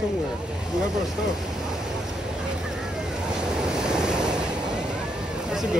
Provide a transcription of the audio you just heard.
Somewhere. We have our stuff. That's a good.